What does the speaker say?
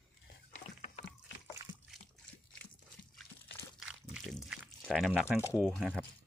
เป็นสายน้ำหนักทั้งคู่นะครับ